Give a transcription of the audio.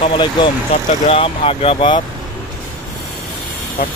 আসসালামু আলাইকুম। চট্টগ্রাম আগ্রাবাদ।